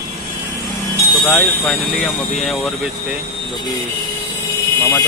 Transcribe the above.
तो guys finally हम अभी हैं ओवरब्रिज पे, जो कि मामा।